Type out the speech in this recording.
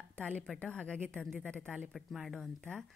ತಾಲಿಪಟ್ಟು, ಹಾಗಾಗಿ ತಂದಿದ್ದಾರೆ ತಾಲಿಪಟ್ಟು ಮಾಡು ಅಂತ.